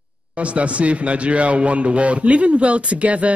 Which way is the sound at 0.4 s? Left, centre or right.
Right.